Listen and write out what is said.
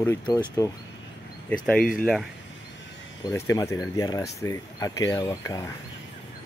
Y todo esto, esta isla, por este material de arrastre, ha quedado acá.